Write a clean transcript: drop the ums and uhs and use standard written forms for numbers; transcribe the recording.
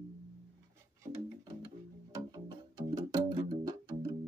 (no speech)